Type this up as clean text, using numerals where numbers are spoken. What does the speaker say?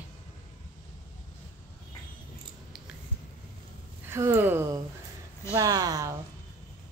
हो, वाव.